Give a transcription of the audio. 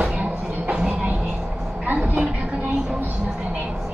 関するお願いです。感染拡大防止のため。